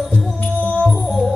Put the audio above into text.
ชู